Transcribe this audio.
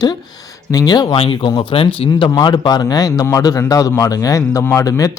நீங்கள் வாங்கிக்கோங்க ஃப்ரெண்ட்ஸ். இந்த மாடு பாருங்கள், இந்த மாடு ரெண்டாவது மாடுங்க. இந்த மாடுமே.